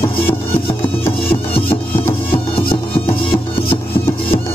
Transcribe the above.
(no speech)